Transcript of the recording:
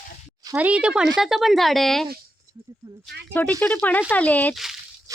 अरे, इथे फणसाचं पण झाड आहे. छोटे छोटे फणस आलेत.